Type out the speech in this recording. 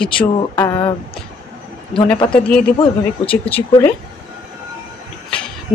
কিছু ধনেপাতা দিয়ে দেবো এভাবে কুচি কুচি করে।